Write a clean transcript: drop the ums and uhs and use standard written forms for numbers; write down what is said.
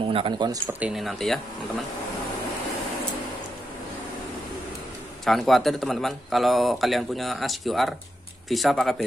Menggunakan kon seperti ini nanti ya teman-teman. Jangan khawatir teman-teman, kalau kalian punya SQR bisa pakai.